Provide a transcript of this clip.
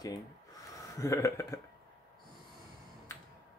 King.